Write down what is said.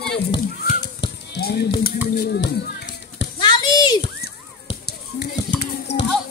Ngali.